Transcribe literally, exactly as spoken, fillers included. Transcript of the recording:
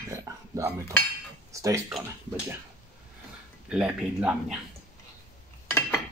Nie, damy to z tej strony. Będzie lepiej dla mnie.